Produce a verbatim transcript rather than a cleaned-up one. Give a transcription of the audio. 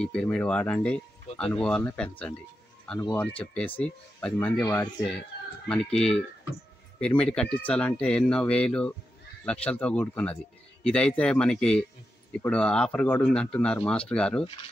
ఈ పిరమిడ్ వాడండి, అనుభవాలను పెంచండి. అనుభవాలు చెప్పేసి పది మంది వాడితే మనకి పిరమిడ్ కట్టించాలంటే ఎన్నో వేలు లక్షలతో కూడుకున్నది. ఇదైతే మనకి ఇప్పుడు ఆఫర్ కూడా ఉంది అంటున్నారు మాస్టర్ గారు.